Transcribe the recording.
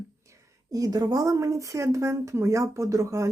І дарувала мені цей адвент моя подруга.